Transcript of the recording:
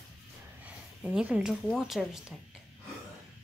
And you can just watch everything.